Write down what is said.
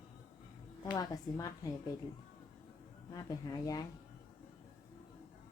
แต่ว่าก็สิมัดให้ไป มาไปหายาย